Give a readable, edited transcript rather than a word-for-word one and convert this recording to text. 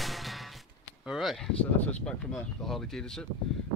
Alright, so that's us back from the Harley dealership.